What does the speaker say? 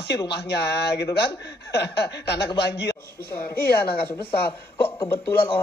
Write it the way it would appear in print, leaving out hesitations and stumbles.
Rumahnya gitu kan. Karena kebanjiran. Besar. Iya, nah kasus besar. Kok kebetulan.